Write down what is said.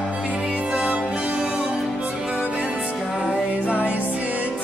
Beneath the blue suburban skies, I sit.